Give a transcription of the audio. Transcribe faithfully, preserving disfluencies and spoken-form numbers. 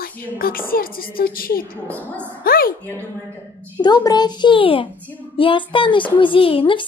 Как сердце стучит. Ай! Добрая фея, я останусь в музее навсегда.